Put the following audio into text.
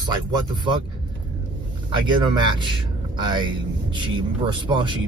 Like, what the fuck? I get a match. She responds, she